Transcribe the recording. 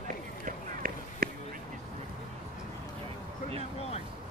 Put him out wide.